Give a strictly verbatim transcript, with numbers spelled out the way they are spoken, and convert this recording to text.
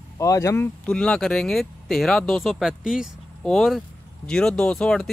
आज हम तुलना करेंगे तेरह दो सौ पैंतीस और जीरो दो सौ अड़तीस।